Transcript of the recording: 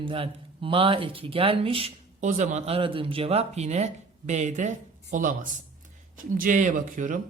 Ma eki gelmiş. O zaman aradığım cevap yine B'de olamaz. Şimdi C'ye bakıyorum.